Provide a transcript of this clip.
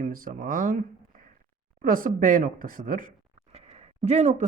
Zaman burası B noktasıdır. C noktası.